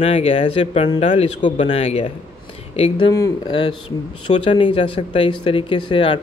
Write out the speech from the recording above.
बनाया गया है, ऐसे पंडाल इसको बनाया गया है। एकदम सोचा नहीं जा सकता इस तरीके से।